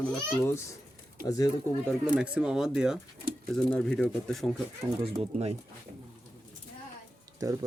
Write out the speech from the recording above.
Close. আর যেহেতু কবুতরগুলো maximum আমার দেওয়া, এজন্য আর ভিডিও করতে সংকোচ বোধ নাই। তারপর।